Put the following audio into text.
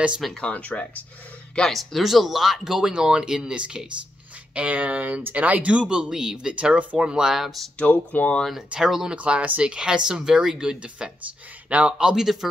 Investment contracts. Guys, there's a lot going on in this case. And I do believe that Terraform Labs, Do Kwon, Terra Luna Classic has some very good defense. Now, I'll be the first